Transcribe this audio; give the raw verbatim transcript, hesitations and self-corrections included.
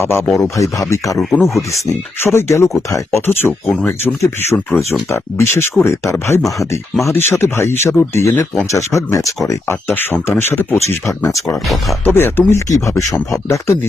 বাবা, বড় ভাই, ভাবি কারোর কোনো হদিস নেই। সবাই গেল কোথায়? অথচ কোনো একজনকে ভীষণ প্রয়োজন তার, বিশেষ করে তার ভাই মাহাদি। মাহাদির সাথে ভাই হিসাবে ওর ডিএনএর পঞ্চাশ ভাগ ম্যাচ করে, আর তার সন্তানের সাথে পঁচিশ ভাগ ম্যাচ করার কথা। তবে এত মিল কিভাবে সম্ভব? ডাক্তার।